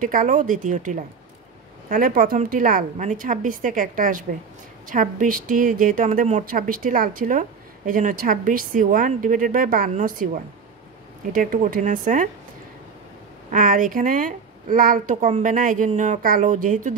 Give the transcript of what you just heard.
কালো, দ্বিতীয়টি লাল। তাহলে প্রথমটি লাল মানে 26 থেকে একটা আসবে। 26টি, যেহেতু আমাদের মোট 26টি লাল ছিল, এই জন্য 26 C1 divided by 52 C1। এটা একটু কঠিন আছে। আর এখানে লাল তো কমবে না, এই জন্য কালো যেহেতু।